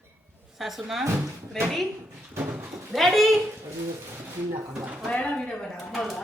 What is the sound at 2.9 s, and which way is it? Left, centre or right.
Speech, centre.